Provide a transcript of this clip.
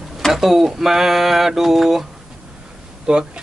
มาดูตัว